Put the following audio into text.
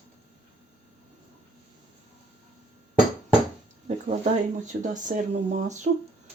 Викладаємо сюди сирну масу.